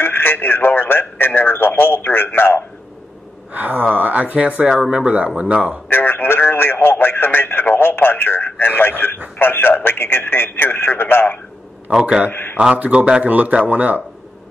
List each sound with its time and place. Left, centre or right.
0.0 s speech: left
3.5 s speech: right
4.6 s speech: centre
5.0 s speech: right
5.9 s speech: left
11.9 s speech: centre
12.3 s speech: left
12.5 s speech: right